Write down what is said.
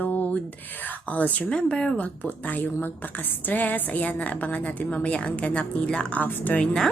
Always remember, wag po tayong magpaka-stress. Ayan, abangan natin mamaya ang ganap nila after ng